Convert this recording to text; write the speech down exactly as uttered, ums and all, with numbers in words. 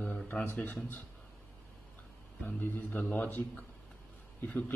Translations, and this is the logic. If you